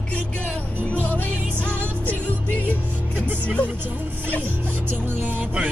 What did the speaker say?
Good girl, you always have to be. Conceal, don't feel, don't let.